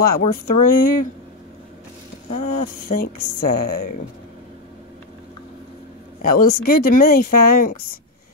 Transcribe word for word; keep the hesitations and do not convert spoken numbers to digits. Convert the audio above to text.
Like we're through? I think so. That looks good to me, folks.